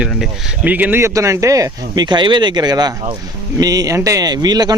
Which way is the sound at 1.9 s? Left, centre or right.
Right.